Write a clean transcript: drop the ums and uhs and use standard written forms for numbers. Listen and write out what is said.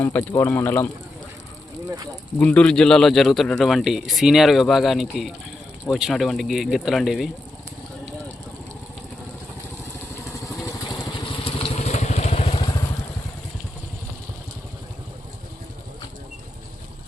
పత్తిపాడు మండలం, గుంటూరు జిల్లాలో జరుగుతున్నటువంటి సీనియర్ విభాగానికి వచ్చినటువంటి గిత్తలండి ఇవి.